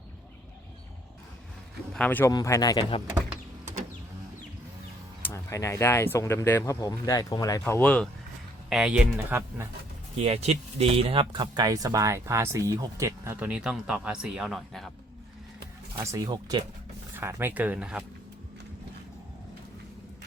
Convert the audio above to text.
พามาชมภายในกันครับ ภายในได้ทรงเดิมๆครับผมได้พวงมาลัย power แอร์เย็นนะครับนะเกียร์ชิดดีนะครับ ขับไกลสบายภาษี 67นะตัวนี้ต้องต่อภาษีเอาหน่อยนะครับ ภาษี 67 ขาดไม่เกินนะครับ